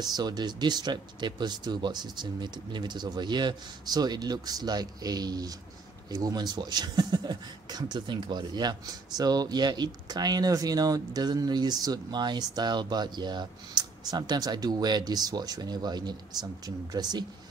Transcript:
So this strap tapers to about 16 millimeters over here, so it looks like a woman's watch. Come to think about it, yeah. So yeah, it kind of, you know, doesn't really suit my style, but yeah, sometimes I do wear this watch whenever I need something dressy.